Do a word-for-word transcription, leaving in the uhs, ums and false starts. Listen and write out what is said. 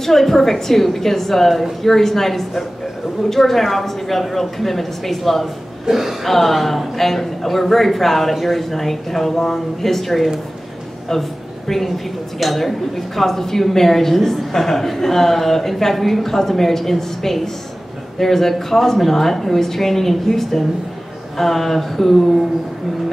It's really perfect too, because uh, Yuri's Night is, uh, George and I are obviously have a real commitment to space love. Uh, and we're very proud at Yuri's Night to have a long history of, of bringing people together. We've caused a few marriages. Uh, in fact, we even caused a marriage in space. There is a cosmonaut who was training in Houston uh, who